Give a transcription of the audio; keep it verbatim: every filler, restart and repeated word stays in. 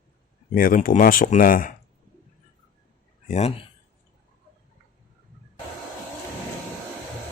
Meron pumasok na. Yan.